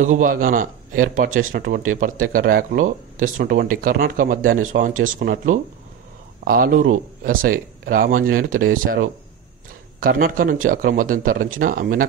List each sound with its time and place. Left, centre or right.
0.0 s speech: right